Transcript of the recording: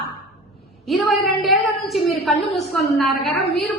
22 ఏళ్ల నుంచి మీరు కళ్ళు మూసుకొని ఉన్నారు కదా, మీరు.